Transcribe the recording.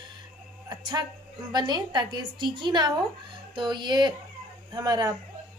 अच्छा बने ताकि स्टिकी ना हो। तो ये हमारा।